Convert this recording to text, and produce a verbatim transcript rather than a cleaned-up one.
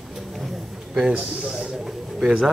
P S P S.